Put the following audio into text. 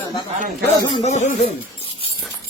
দাদা শুনুন, দাদা শুনুন, শুনুন।